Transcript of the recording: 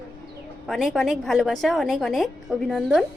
অনেক অনেক ভালোবাসা, অনেক অনেক অভিনন্দন।